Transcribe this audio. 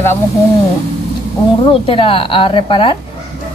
Llevamos un router a reparar.